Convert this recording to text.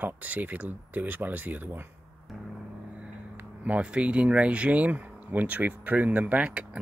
Pot to see if it'll do as well as the other one. My feeding regime, once we've pruned them back.